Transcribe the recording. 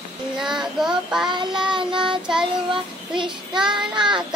నా గోపాల నా చలువ కృష్ణ నా.